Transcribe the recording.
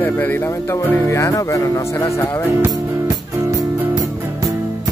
Le pedí lamento boliviano, pero no se la saben.